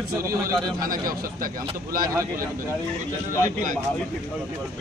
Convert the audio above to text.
चोरी हो रही तो थाना की आवश्यकता क्या? हम तो भुला गए, बोले।